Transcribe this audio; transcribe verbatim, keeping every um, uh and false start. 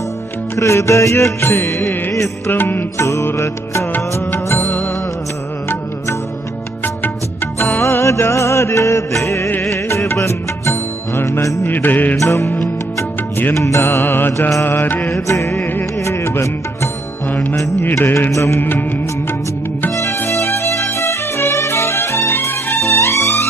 ഹൃദയക്ഷേത്രം തുറക്കാൻ ആചാര്യദേവൻ അണഞ്ഞിടേണം, എന്നാചാര്യദേവൻ അണഞ്ഞിടേണം.